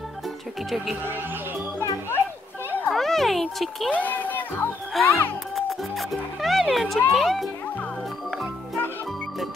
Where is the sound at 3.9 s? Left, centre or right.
Left.